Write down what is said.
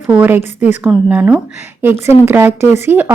4 eggs తీసుకుంటున్నాను. ఎగ్స్ని crack చేసి